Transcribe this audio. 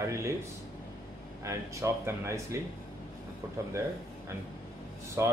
Curry leaves and chop them nicely and put them there, and salt.